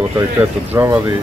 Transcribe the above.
Lokalitetu Džovari.